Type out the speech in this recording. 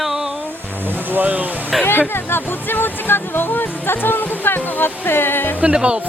너무 좋아요. 이랬는데 나 모찌모찌까지 먹으면 진짜 천국 갈 것 같아. 근데 맛 없어.